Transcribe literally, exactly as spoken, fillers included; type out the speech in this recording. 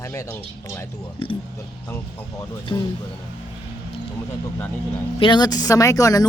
ให้แม่ต้องต้องหลายตัวจนทั้งพังพอด้วยทั้งลูกด้วยกันนะ ผมไม่ใช่ตัวขนาดนี้ที่ไหน พี่น้องก็สมัยก่อนนะ